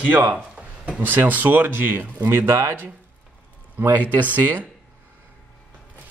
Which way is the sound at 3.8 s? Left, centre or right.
Right.